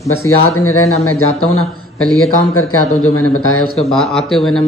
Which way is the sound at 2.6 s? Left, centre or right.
Left.